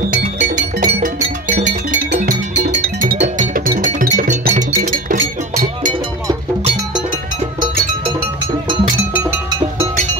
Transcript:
(no speech)